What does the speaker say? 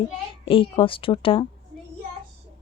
এই কষ্টটা।